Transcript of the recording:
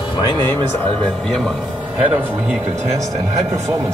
My name is Albert Biermann, Head of Vehicle Test and High Performance.